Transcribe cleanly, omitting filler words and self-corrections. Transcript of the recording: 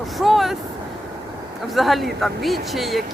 Щось, взагалі там відчай.